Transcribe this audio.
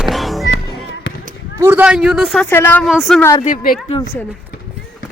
Buradan Yunus'a selam olsun, hadi bekliyorum seni.